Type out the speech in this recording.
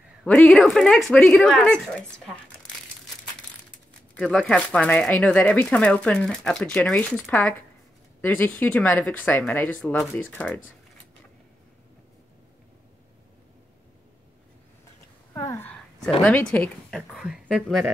What are you going to open next? What are you going to open next? Blastoise pack. Good luck, have fun. I know that every time I open up a Generations pack, there's a huge amount of excitement. I just love these cards. So let me take a quick, let